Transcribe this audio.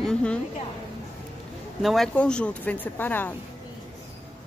Uhum. Legal. Não é conjunto, vende separado. Isso.